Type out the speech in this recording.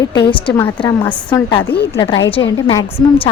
Taste మాత్రం మస్తు ఉంటుంది. ఇట్లా ట్రై చేయండి. మ్యాక్సిమం.